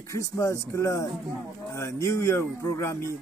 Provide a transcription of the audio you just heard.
Christmas kala New Year wui program hi.